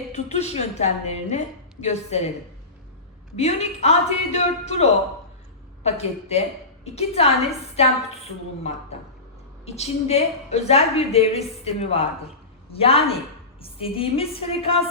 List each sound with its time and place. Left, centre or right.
0.1 s a woman's voice: centre
3.3 s a woman's voice: centre
8.9 s a woman's voice: centre